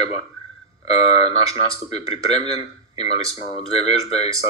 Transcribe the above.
Naš nastup je pripremljen, imali smo dve vežbe i sad.